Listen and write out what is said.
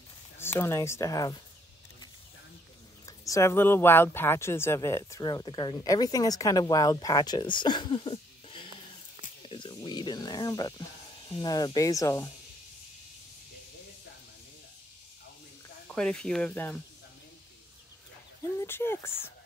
So nice to have. So I have little wild patches of it throughout the garden. Everything is kind of wild patches. There's a weed in there, but and the basil. Quite a few of them. And the chicks.